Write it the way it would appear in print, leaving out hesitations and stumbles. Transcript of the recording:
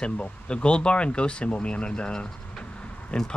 Symbol. The gold bar and ghost symbol, man, are the... And